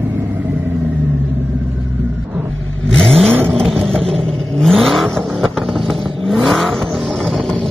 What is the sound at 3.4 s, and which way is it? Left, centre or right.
Vehicle, centre.